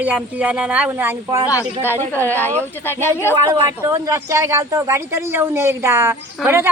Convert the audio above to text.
आमची येणार नाही म्हणून आणि पोळासाठी गाडी येऊच्यासाठी नाही, वाळू वाटतो आणि रस्त्यावर घालतो, गाडी तरी येऊ नये एकदा खरंच.